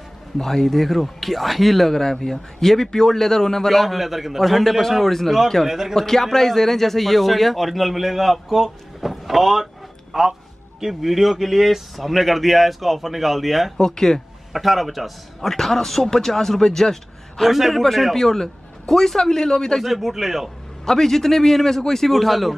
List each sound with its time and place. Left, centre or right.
0.4 s speech: centre
3.7 s speech: centre
5.7 s speech: centre
5.9 s speech: centre
10.1 s speech: right
10.8 s speech: centre
13.7 s speech: centre
14.5 s speech: centre
17.5 s speech: centre
18.1 s speech: centre
19.8 s speech: centre
20.8 s speech: centre
22.1 s speech: centre